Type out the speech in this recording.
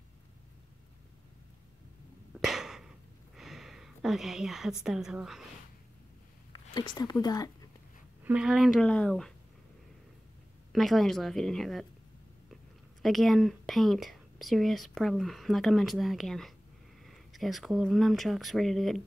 Okay, yeah, that's Donatello. Next up, we got Michelangelo. Michelangelo, if you didn't hear that. Again, paint. Serious problem. I'm not gonna mention that again. He's got his cool little nunchucks ready to